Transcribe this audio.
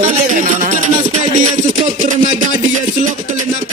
ஸ்பேடியஸ் ஸ்தோத்திரனா காடியஸ் local.